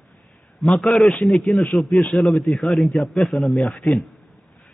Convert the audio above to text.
Μακάριος είναι εκείνος ο οποίος έλαβε την χάριν και απέθανε με αυτήν.